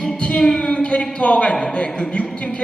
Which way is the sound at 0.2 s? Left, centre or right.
Left.